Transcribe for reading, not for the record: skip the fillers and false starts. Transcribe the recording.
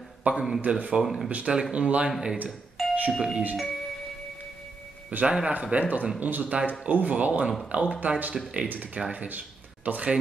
Pak ik mijn telefoon en bestel ik online eten. Super easy. We zijn eraan gewend dat in onze tijd overal en op elk tijdstip eten te krijgen is. Datgene